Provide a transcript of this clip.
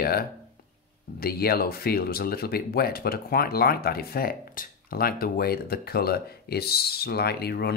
The yellow field was a little bit wet, but I quite like that effect. I like the way that the colour is slightly running.